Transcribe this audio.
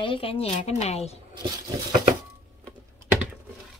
Với cả nhà cái này.